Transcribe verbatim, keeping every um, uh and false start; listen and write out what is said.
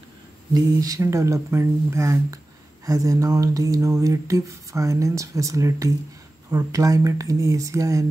The Asian Development Bank has announced the Innovative Finance Facility for Climate in Asia and.